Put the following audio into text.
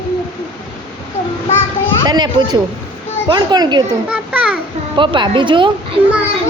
તને પૂછું, કોણ કોણ ગયું તું? પપ્પા. પપ્પા, બીજું?